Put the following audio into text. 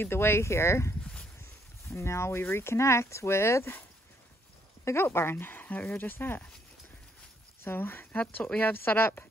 The way here. And now we reconnect with the goat barn that we were just at. So that's what we have set up.